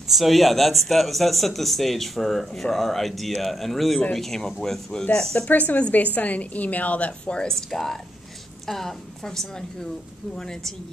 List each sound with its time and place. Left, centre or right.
0.0 s speech: centre
5.5 s a woman's voice: left
7.5 s speech: centre